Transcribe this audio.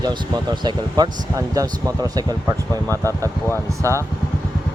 Jams Motorcycle Parts. Ang Jams Motorcycle Parts po ay matatagpuan sa